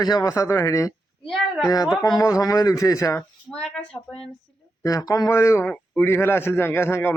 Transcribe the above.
অৱস্থাটো হেৰি। কম্বল চম্বল উঠি আহিছা। মই একে চাপাই আনিছিলো। কম্বল উৰি পেলাই আছিল, জেংকা চেংকা।